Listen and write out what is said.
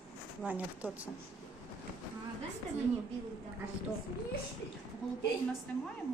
Ваня, хто це? А что? Голубого у нас немає.